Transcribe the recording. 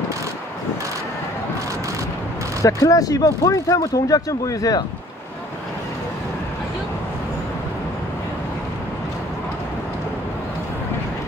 자, 클래시 2번 포인트 한번 동작 좀 보여주세요.